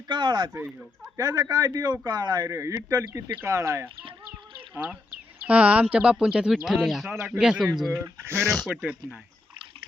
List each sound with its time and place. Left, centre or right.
0.1 s speech: right
1.1 s speech: right
2.5 s speech: right
5.5 s speech: centre
6.7 s speech: centre
8.0 s speech: right
8.4 s speech: centre
8.7 s speech: centre